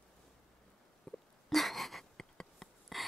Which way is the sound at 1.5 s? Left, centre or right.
Centre.